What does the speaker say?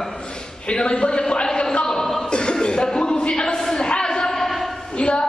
حينما يضيق عليك القبر تكون في أمس الحاجة إلى.